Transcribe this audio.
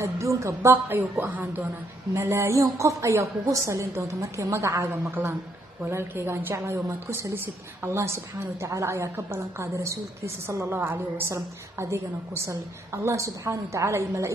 Adduunka baaq ayuu ku ahaan doonaa. Malaayiin qof ayaa kugu salin doonta markay magacaaga maqlaan. Walaalkayga aan jeclahay oo maad ku salisid? Allah subxaana watacaala ayaa ka ballan qaaday rasuulkiisa sala Allahu calayhi wasalam. Adigana ku salli Allah subxaana watacaala iyo.